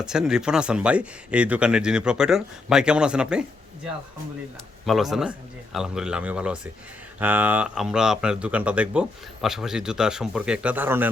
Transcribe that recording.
আছেন রিপন হাসান ভাই, এই দোকানের যিনি প্রোপাইটর। ভাই, কেমন আছেন আপনি? জি, আলহামদুলিল্লাহ। ভালো আছেন না? জি। আলহামদুলিল্লাহ, আমিও ভালো আছি। আমরা আপনার দোকানটা দেখব, পাশাপাশি জুতা সম্পর্কে একটা ধারণা।